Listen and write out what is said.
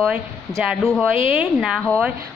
જાડું હોય એ ના હોય.